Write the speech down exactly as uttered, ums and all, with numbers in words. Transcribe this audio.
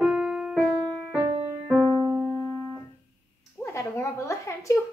Ooh, I gotta warm up my left hand too.